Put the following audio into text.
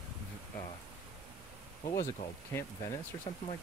What was it called? Camp Venice or something like